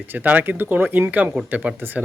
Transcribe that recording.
তারা কিন্তু কোনো ইনকাম করতে পারতেছে না।